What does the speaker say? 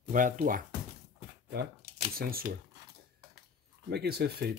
vai atuar, tá? O sensor. Como é que isso é feito?